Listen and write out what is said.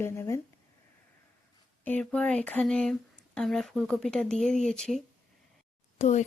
নেবেন। এরপর এখানে আমরা ফুলকপিটা দিয়ে দিয়েছি। তো।